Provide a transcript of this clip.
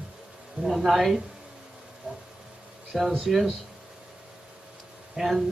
in the night, Celsius. And